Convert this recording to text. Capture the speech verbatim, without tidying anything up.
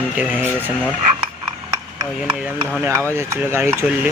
তিনটে ভেঙে গেছে মোট। ওই জন্য এরকম ধরনের আওয়াজ হচ্ছিলো গাড়ি চললে।